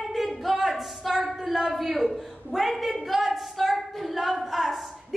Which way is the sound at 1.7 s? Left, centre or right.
Centre.